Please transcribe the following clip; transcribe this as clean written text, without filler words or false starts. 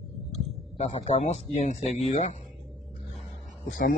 La sacamos y enseguida usamos.